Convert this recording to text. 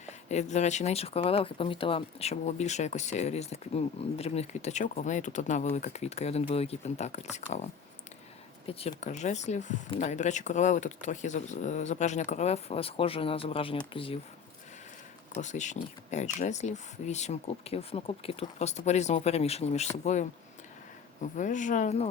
І, до речі, на інших королевах я помітила, що було більше якось різних дрібних квіточок, а в неї тут одна велика квітка і один великий пентакль. Цікаво. П'ятірка жезлів. Да, і, до речі, королеви тут трохи зображення королев схоже на зображення тузів. Класичні. П'ять жезлів, вісім кубків. Ну, кубки тут просто по-різному перемішані між собою. Вежа, ну,